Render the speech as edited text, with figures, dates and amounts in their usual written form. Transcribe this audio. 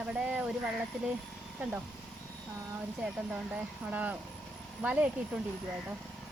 അവിടെ ഒരു വള്ളത്തിൽ കണ്ടോ, ഒരു ചേട്ടൻ തോണ്ടേ അവിടെ വലയൊക്കെ ഇട്ടുകൊണ്ടിരിക്കുക കേട്ടോ.